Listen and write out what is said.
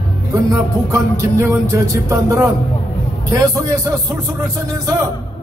그러나 북한 김정은 저 집단들은 계속해서 술수를 쓰면서.